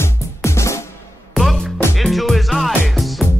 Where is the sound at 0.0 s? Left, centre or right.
Left.